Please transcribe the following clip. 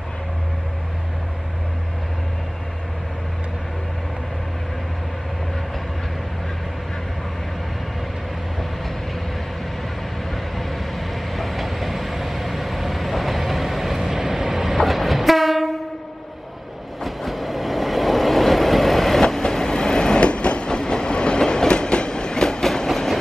(no speech)